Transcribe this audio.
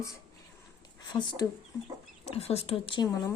First వచ్చి మనం.